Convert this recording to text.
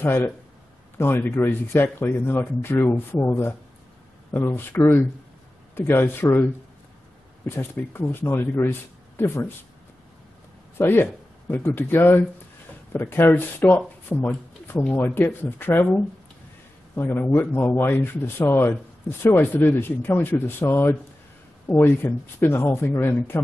Rotate it 90 degrees exactly, and then I can drill for the little screw to go through, which has to be, of course, 90 degrees difference. So yeah, we're good to go. Got a carriage stop for my depth of travel. I'm going to work my way in through the side. There's two ways to do this. You can come in through the side, or you can spin the whole thing around and come